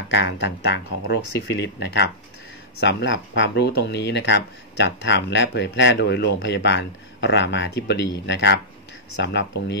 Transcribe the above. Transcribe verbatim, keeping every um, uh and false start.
การต่างๆของโรคซิฟิลิสนะครับ สำหรับความรู้ตรงนี้นะครับจัดทำและเผยแพร่โดยโรงพยาบาลรามาธิบดีนะครับสำหรับตรงนี้